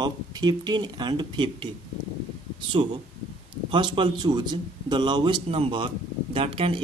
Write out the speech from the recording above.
Of 15 and 50. So first of all, choose the lowest number that can